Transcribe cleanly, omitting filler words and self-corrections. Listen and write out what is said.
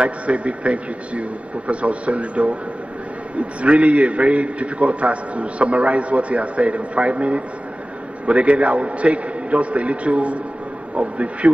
I'd like to say a big thank you to Professor Soludo. It's really a very difficult task to summarize what he has said in 5 minutes. But again, I will take just a little of the few